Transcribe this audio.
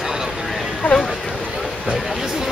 Hello.